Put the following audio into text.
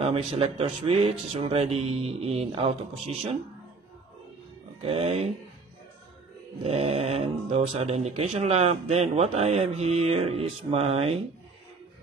My selector switch is already in auto position. Okay. Then those are the indication lamp. Then what I have here is my